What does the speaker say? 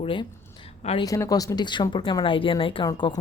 আর এখানে কসমেটিক্স সম্পর্কে আমার আইডিয়া নাই, কারণ কখন।